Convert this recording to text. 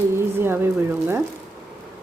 ஈஸியாகவே விழுங்க.